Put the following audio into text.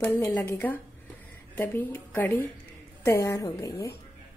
उबलने लगेगा तभी कढ़ी तैयार हो गई है।